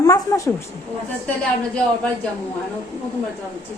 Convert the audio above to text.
March মাসে করছি। তাহলে আমরা যে ওর বাড়ি যাবো, আর নতুন বাড়ি যাবো।